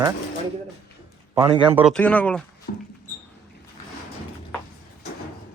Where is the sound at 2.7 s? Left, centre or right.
Left.